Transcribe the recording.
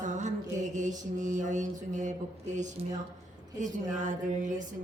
함께 계시니 여인 중에 복되시며 태중의 아들 예수.